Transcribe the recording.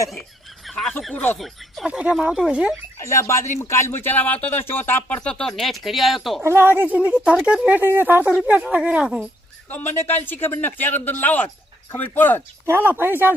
નથી. ખાસું કૂટો છું. આ કેમ આવતું હશે? એટલે આ બાજરીમાં કાલ હું ચલાવવા આવતો હતો, ચો તાપ પડતો તો નેટ કરી આવ્યો તો. એટલે આખી જિંદગી તડકે જ બેઠી છે, તાર તો રૂપિયા ટકા કર્યા છે. તો મને કાલ શી ખબર, નખચાર અંદર લાવત ખબર પડત. પેલા પૈસા.